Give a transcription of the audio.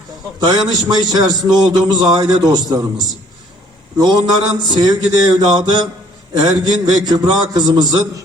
Dayanışma içerisinde olduğumuz aile dostlarımız ve onların sevgili evladı Ergin ve Kübra kızımızın.